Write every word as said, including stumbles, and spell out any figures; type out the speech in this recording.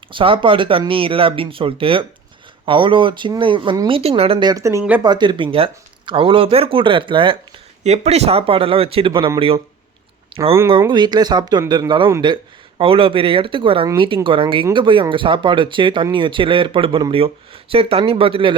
சாப்பாடு தண்ணி இல்லை அப்படின்னு சொல்லிட்டு. அவ்வளோ சின்ன மீட்டிங் நடந்த இடத்த நீங்களே பார்த்துருப்பீங்க. அவ்வளோ பேர் கூடுற இடத்துல எப்படி சாப்பாடெல்லாம் வச்சு இது பண்ண முடியும்? அவங்கவுங்க வீட்டிலே சாப்பிட்டு வந்திருந்தாலும் உண்டு. அவ்வளோ பெரிய இடத்துக்கு வராங்க, மீட்டிங்க்கு வராங்க, எங்கே போய் அங்கே சாப்பாடு வச்சு தண்ணி வச்சு எல்லாம் ஏற்பாடு பண்ண முடியும்? சரி, தண்ணி பாட்டில்.